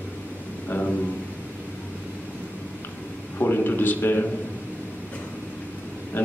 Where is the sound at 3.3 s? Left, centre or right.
Left.